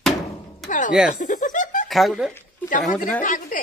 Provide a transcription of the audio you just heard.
Yes. ଖା ଗୁଟେ। ଚାମଚରେ ଖା ଗୁଟେ।